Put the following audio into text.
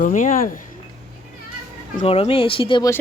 গরমে এসিতে বসে।